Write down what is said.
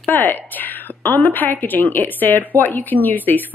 But on the packaging, it said what you can use these